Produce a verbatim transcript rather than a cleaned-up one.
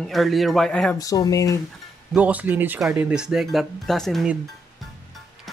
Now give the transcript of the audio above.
Earlier why I have so many Goku's Lineage card in this deck that doesn't need.